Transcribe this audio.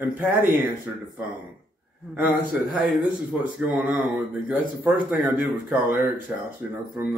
And Patty answered the phone. And I said, hey, this is what's going on with me. That's the first thing I did was call Eric's house, you know, from